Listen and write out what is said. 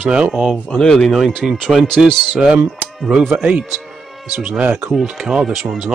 Now of an early 1920s Rover 8. This was an air-cooled car. This one's an